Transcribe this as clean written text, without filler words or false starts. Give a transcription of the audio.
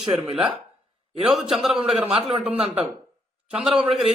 షర్మిల ఈరోజు చంద్రబాబు నాయుడు గారి మాటలు వింటుంది అంటావు. చంద్రబాబు నాయుడు గారు.